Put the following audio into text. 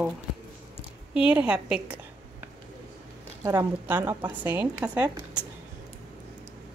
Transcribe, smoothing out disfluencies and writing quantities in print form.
Hier heb ik rambutan op azijn gezet.